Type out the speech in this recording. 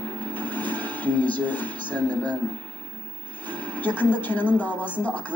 Dün gece senle ben Yakında Kenan'ın davasında aklına.